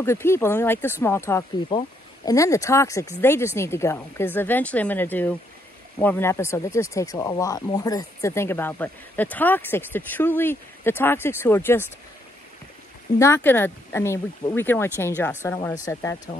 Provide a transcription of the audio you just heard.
Good people, and we like the small talk people. And then the toxics, they just need to go. Because eventually I'm going to do more of an episode that just takes a lot more to think about. But the toxics, the toxics who are just not going to, I mean, we can only change us, so I don't want to set that tone.